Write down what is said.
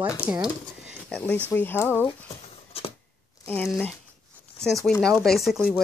Like him. At least we hope. And since we know basically what